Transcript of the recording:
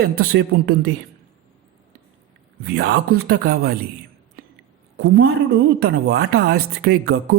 ఎంతసేపు ఉంటుంది? వ్యాకులత కావాలి. కుమారుడు తన వాటా ఆస్తికై గక్కు.